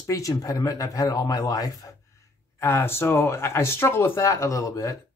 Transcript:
Speech impediment, and I've had it all my life. So I struggle with that a little bit.